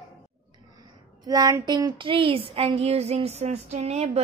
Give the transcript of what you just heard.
Planting trees and using sustainable.